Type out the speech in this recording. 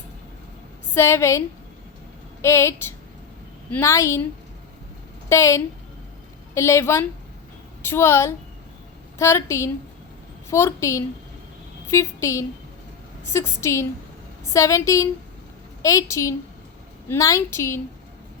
7, 8, 9, 10, 11, 12, 13, 14, 15, 16, 17, 18, 19.